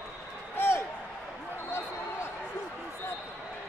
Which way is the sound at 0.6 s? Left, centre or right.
Left.